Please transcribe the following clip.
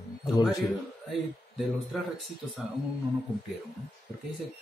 Varios, de los tres requisitos a uno no cumplieron, ¿no? Porque dice.